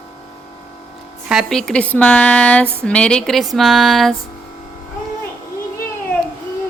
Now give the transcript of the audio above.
Happy Christmas, Merry Christmas.